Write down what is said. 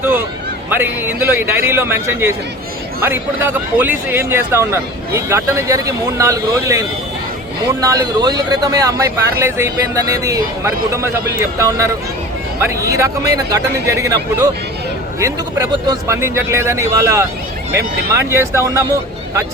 మరి ఇందులో ఈ డైరీలో మెన్షన్ చేసింది. మరి ఇప్పుడు దాకా పోలీసు ఏం చేస్తా ఉన్నారు? ఈ ఘటన జరిగి 3-4 రోజులైంది. 3-4 రోజుల క్రితమే అమ్మాయి ప్యారలైజ్ అయిపోయింది అనేది మరి కుటుంబ సభ్యులు చెప్తా ఉన్నారు. మరి ఈ రకమైన ఘటన జరిగినప్పుడు ఎందుకు ప్రభుత్వం స్పందించట్లేదని ఇవాళ మేము డిమాండ్ చేస్తా ఉన్నాము.